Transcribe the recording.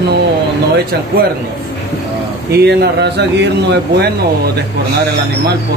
No echan cuernos. Y en la raza Gir no es bueno descornar el animal.